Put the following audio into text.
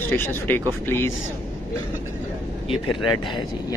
Station for take off please. ये फिर red है जी।